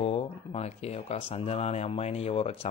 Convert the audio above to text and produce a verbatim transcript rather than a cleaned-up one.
మనకి ఒక సంజన అనే అమ్మాయిని ఎవరో.